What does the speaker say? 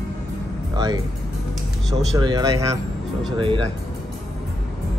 Rồi số series ở đây ha, số series ở đây.